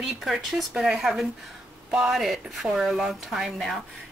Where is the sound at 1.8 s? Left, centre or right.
Centre.